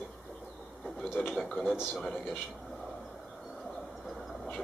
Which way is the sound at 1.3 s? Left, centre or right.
Centre.